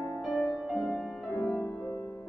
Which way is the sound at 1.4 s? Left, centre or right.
Left.